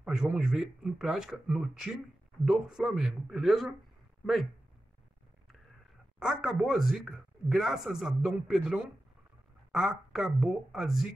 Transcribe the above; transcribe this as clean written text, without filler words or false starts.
Mas vamos ver em prática no time do Flamengo, beleza? Bem, acabou a zica. Graças a Dom Pedrão, acabou a zica.